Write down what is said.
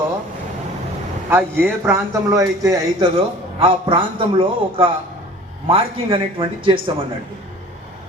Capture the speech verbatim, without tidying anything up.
ఆ ఏ ప్రాంతంలో అయితే అవుతుందో ఆ ప్రాంతంలో ఒక మార్కింగ్ అనేటువంటి చేస్తామన్నట్టు.